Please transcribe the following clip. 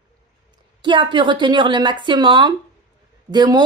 Qui a pu retenir le maximum des mots?